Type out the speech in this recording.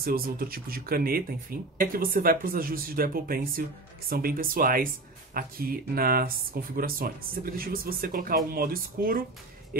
Você usa outro tipo de caneta, enfim. E aqui você vai para os ajustes do Apple Pencil, que são bem pessoais, aqui nas configurações. Esse aplicativo, se você colocar o modo escuro,